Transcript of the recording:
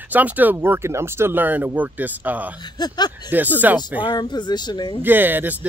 So I'm still working. I'm still learning to work this this selfie. Arm positioning. Yeah, this.